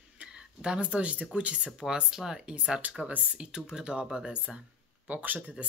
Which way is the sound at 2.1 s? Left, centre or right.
Centre.